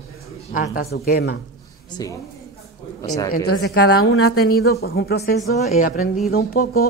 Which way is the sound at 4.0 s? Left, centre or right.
Left.